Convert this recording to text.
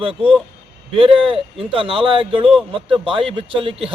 ಬೇರೆ ಇಂಥ ನಾಲಾಯಕ್ಗಳು ಮತ್ತೆ ಬಾಯಿ ಬಿಚ್ಚಲಿಕ್ಕೆ.